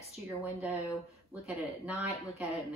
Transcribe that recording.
To your window, look at it at night, look at it in the